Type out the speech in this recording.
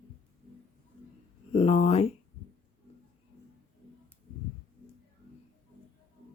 9।